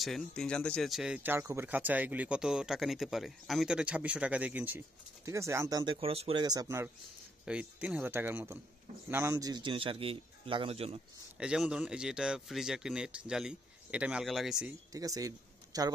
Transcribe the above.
তিনি জানতে চেয়েছে চার খোপের খাঁচা এগুলি কত টাকা নিতে পারে। আমি তো এটা 2600 টাকা দিয়ে কিনছি, ঠিক আছে। আনতে আনতে খরচ পড়ে গেছে আপনার ওই 3000 টাকার মতন, নানান জিনিস আর কি লাগানোর জন্য। এই যেমন ধরুন এই যে এটা ফ্রিজে একটি নেট জালি, এটা আমি আলগা লাগাইছি, ঠিক আছে। এই চার।